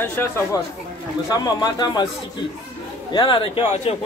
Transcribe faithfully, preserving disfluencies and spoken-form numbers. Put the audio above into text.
Financial support, musamman mata masu ciki, yana da kyau a ce.